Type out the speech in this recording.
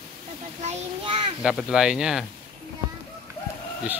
Dapat lainnya. Dapat lainnya. Ya.